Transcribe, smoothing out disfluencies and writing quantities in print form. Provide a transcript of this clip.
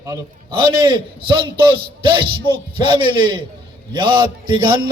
आणि संतोष देशमुख फॅमिली या तिघांना.